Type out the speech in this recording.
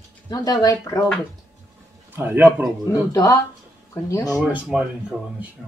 Ну, давай пробуй. А, я пробую, да? Ну да, конечно. Давай с маленького начнем.